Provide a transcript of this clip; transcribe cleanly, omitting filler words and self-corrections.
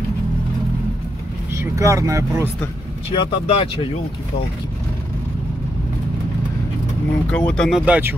Шикарная просто. Чья-то дача, елки-палки. Мы у кого-то на дачу.